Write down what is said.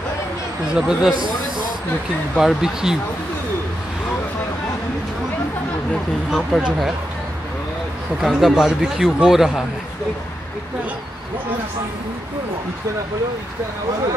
ज़बरदस्त looking barbecue. देखें यहाँ पर जो है बाकायदा बारबेक्यू हो रहा है।